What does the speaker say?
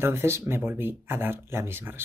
Entonces me volví a dar la misma respuesta.